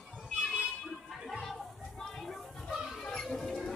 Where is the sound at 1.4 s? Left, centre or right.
Centre.